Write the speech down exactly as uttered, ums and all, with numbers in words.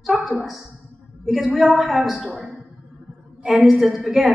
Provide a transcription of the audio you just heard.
Talk to us, because we all have a story. And it's, the, again,